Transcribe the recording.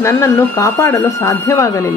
ನನ್ನನ್ನು ಕಾಪಾಡಲು ಸಾಧ್ಯವಾಗಲಿಲ್ಲ.